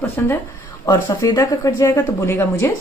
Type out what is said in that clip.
पसंद है, और सफेदा का कट जाएगा तो बोलेगा मुझे।